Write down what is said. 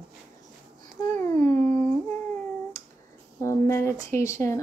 Little meditation.